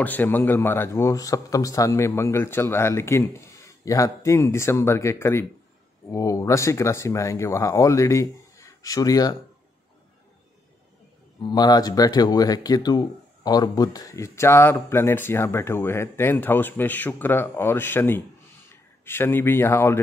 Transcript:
से मंगल महाराज, वो सप्तम स्थान में मंगल चल रहा है, लेकिन यहाँ 3 दिसंबर के करीब वो वृश्चिक राशि में आएंगे। वहाँ ऑलरेडी सूर्य महाराज बैठे हुए हैं, केतु और बुध, ये 4 प्लैनेट्स यहाँ बैठे हुए हैं। 10th house में शुक्र और शनि, शनि भी यहाँ ऑलरेडी।